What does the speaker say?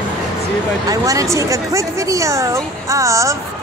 I want to take a quick video of